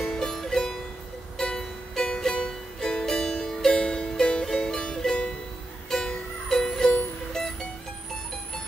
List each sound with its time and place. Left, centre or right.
0.0 s music: centre